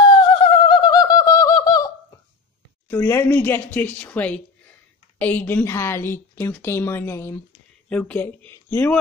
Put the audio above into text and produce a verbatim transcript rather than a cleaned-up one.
So let me get this straight. Aiden Halley, don't say my name. Okay. You